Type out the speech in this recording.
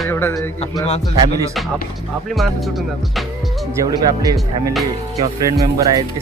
एवढा आहे की बस. फॅमिली. आपली माणसं सुटून जातात. जेवढे बी आपले फॅमिली किंवा फ्रेंड मेंबर आहेत ते.